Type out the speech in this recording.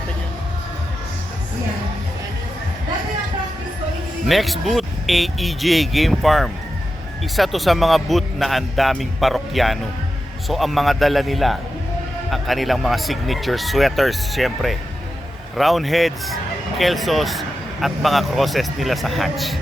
Next booth, AEJ Game Farm. Isa to sa mga booth na ang daming parokyano. So ang mga dala nila, ang kanilang mga signature sweaters, syempre. Roundheads, Kelsos, at mga crosses nila sa hatch.